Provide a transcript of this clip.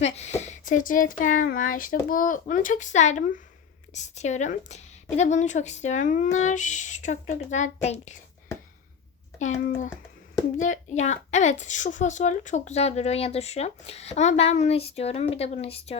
Secret falan var. İşte bunu çok isterdim. İstiyorum. Bir de bunu çok istiyorum. Bunlar çok da güzel değil. Yani bu. Bir de ya evet, şu fosforlu çok güzel duruyor ya da şu. Ama ben bunu istiyorum. Bir de bunu istiyorum.